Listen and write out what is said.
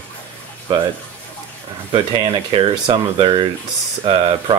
But Botanicare, some of their products.